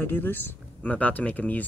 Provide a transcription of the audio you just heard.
I do this? I'm about to make a music.